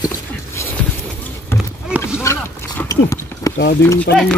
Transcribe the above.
Sabi yung talong.